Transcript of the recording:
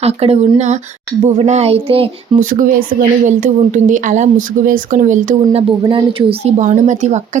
అక్కడ ఉన్న భువన అయితే ముసుగు వేసుకొని వెళ్తూ ఉంటుంది. అలా ముసుగు వేసుకొని వెళ్తూ ఉన్న భువనాన్ని చూసి భానుమతి ఒక్క.